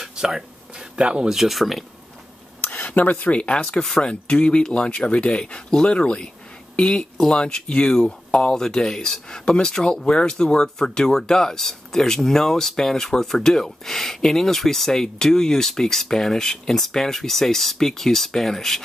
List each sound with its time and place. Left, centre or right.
0.0 s speech: centre
2.6 s cutlery: left
3.3 s speech: centre